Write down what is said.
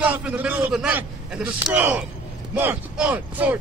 Off in the middle of the night, and the strong march on sword.